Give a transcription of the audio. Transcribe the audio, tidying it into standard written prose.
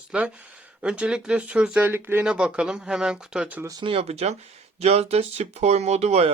Öncelikle özelliklerine bakalım. Hemen kutu açılışını yapacağım. Cihazda spor modu var.